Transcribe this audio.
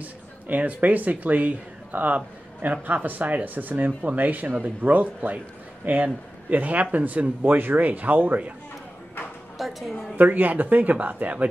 And it's basically an apophysitis. It's an inflammation of the growth plate, and it happens in boys your age. How old are you? 13. You had to think about that, but